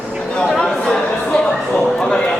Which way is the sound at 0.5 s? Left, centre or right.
Centre.